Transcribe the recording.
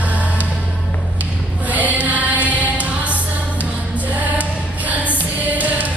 When I am awesome wonder, consider.